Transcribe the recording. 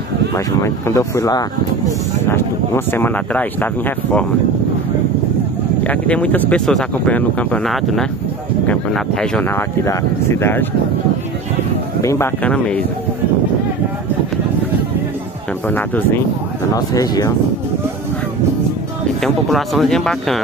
Mas no momento quando eu fui lá, uma semana atrás, estava em reforma. E aqui tem muitas pessoas acompanhando o campeonato, né? Campeonato regional aqui da cidade. Bem bacana mesmo. Campeonatozinho da nossa região. E tem uma populaçãozinha bacana.